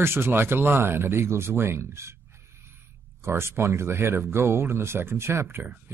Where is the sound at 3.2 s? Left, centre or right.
Right.